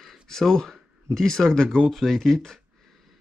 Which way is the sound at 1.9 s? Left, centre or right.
Centre.